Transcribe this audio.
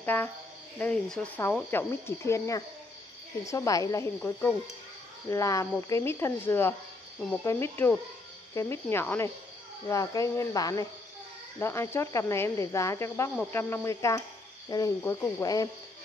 Đây là hình số 6, chậu mít chỉ thiên nha. Hình số 7 là hình cuối cùng, là một cây mít thân dừa, một cây mít rụt, cây mít nhỏ này và cây nguyên bản này. Đó, ai chốt cặp này em để giá cho các bác 150k. Đây là hình cuối cùng của em.